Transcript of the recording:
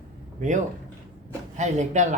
บิว ให้เหล็กด้านหลัง